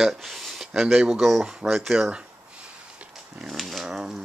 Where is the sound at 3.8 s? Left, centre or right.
Centre.